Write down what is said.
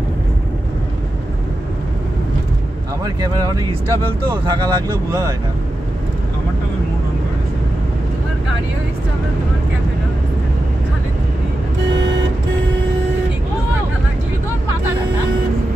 আমার ক্যামেরা অনেক স্টেবল তো, থাকা লাগলেও বোঝা যায় না। আমারটা ওই মোড অন করেছে। তোমার গাড়িও স্টেবল, তোমার ক্যামেরাও স্টেবল, খালি তুমি। ও, তোর মাথা ব্যথা।